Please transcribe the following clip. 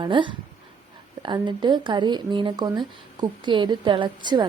എന്നിട്ട് കറി മീനൊക്കെ ഒന്ന് കുക്ക് ചെയ്ത് തിളച്ച്.